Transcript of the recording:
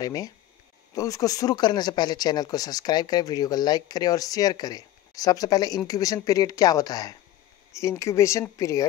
में। तो उसको शुरू करने से पहले चैनल को सब्सक्राइब करें, वीडियो को लाइक करें और शेयर करें। सबसे पहले इंक्यूबेशन पीरियड क्या होता है? Incubation period.